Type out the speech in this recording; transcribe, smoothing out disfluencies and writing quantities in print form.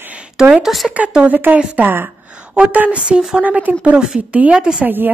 Το έτος 117, όταν σύμφωνα με την προφητεία της Αγίας